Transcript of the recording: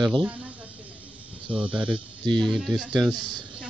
Level. So that is the distance.